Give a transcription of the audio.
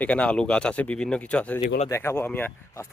এখানে আলু গাছ আছে, বিভিন্ন কিছু আছে যেগুলো দেখাবো আমি আস্তে।